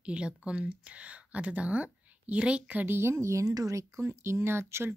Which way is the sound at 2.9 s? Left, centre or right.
Right.